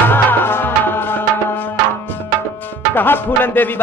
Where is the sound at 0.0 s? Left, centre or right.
Left.